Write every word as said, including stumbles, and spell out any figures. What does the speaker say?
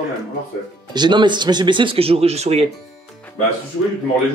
Quand même, on l'a refait. J'ai non mais je me suis baissé parce que je, je souriais. Bah, si tu souris, tu te mords les.